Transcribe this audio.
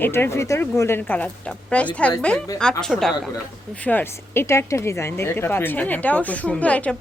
এটার ভিতর গোল্ডেন কালারটা, প্রাইস থাকবে 800 টাকা। শার্টস, এটা একটা ডিজাইন দেখতে পাচ্ছেন, এটাও সুন্দর একটা।